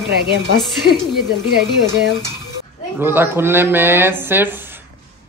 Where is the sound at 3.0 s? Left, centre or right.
Centre.